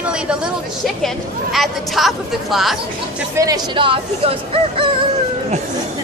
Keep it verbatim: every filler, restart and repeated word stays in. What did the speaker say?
Finally, the little chicken at the top of the clock, to finish it off, he goes, "Err, err."